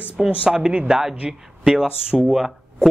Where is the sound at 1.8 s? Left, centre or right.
Right.